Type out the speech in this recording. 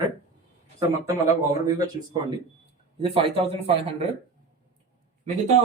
So మొత్తం అలా over వ్యూగా చూసుకోండి. ఇది 5500. మిగతా.